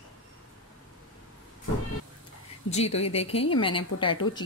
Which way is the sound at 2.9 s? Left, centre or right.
Centre.